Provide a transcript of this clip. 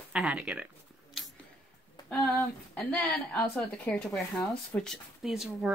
I had to get it. And then also at the Character Warehouse, which these were